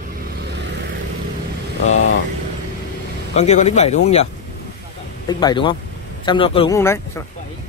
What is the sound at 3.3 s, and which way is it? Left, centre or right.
Speech, left.